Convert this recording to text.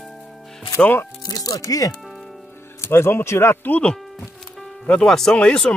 Então, isso aqui, nós vamos tirar tudo para doação, é isso, irmão?